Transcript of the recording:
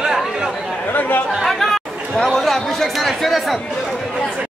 क्या बोल रहा Abhishek sir, Aishwarya sir.